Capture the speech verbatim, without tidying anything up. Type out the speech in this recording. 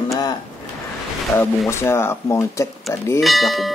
Karena uh, bungkusnya aku mau cek tadi sudah aku.